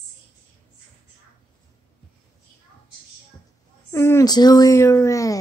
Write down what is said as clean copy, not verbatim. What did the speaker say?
So we are ready.